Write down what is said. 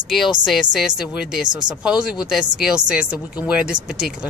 Scale says that we're this, or supposedly what that scale says that we can wear this particular